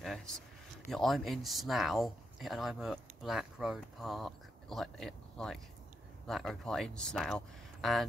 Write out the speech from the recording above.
Yes. Yeah, I'm in Slough, and I'm at Black Road Park, like Black Road Park in Slough, and.